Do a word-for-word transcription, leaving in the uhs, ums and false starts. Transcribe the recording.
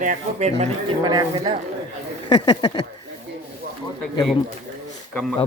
แดกก็เป็นมันกินปลาแดกเป็นแล้ว เดี๋ยวผม กรรม